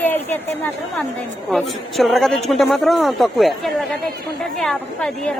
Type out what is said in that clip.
చేస్తే మాత్రం 100 అండి. చిల్లరగా తెచ్చుకుంటే మాత్రం తక్కువే. చిల్లరగా తెచ్చుకుంటే చేపకు 10.